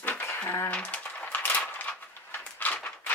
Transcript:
We can.